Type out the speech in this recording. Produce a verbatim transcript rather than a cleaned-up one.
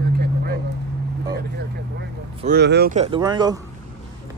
Hellcat Durango. You got the Hellcat Durango. For real, Hellcat Durango?